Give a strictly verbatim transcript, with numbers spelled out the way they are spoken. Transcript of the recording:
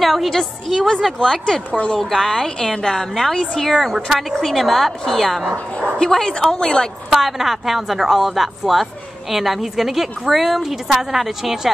You know, he just, he was neglected, poor little guy, and um, now he's here and we're trying to clean him up. He, um, he weighs only like five and a half pounds under all of that fluff, and um, he's gonna get groomed. He just hasn't had a chance yet.